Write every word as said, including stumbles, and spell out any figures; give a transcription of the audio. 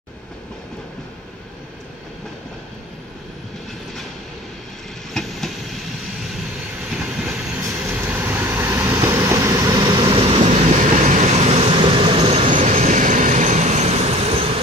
(no speech)